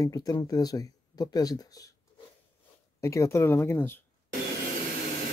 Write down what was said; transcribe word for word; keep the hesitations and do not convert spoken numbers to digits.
Incrustar un pedazo ahí, dos pedacitos. Hay que gastarlo en la máquina eso.